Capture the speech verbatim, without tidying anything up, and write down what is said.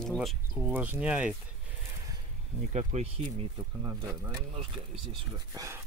Увлажняет. Никакой химии, только надо, она немножко здесь уже.